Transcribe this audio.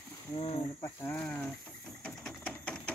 Lepas. Ha.